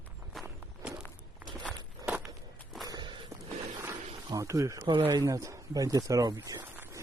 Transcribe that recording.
O, tu już kolejne, będzie co robić.